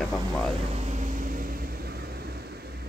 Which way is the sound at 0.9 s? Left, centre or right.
Right.